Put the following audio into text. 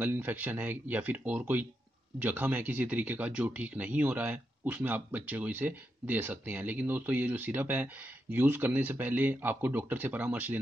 Infection है या फिर और कोई जख्म है किसी तरीके का जो ठीक नहीं हो रहा है, उसमें आप बच्चे को इसे दे सकते हैं। लेकिन दोस्तों ये जो सिरप है यूज़ करने से पहले आपको डॉक्टर से परामर्श लेना।